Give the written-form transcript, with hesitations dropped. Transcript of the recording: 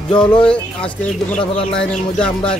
জল আজকে যমুনাপাড়া লাইনের মধ্যে আমরা।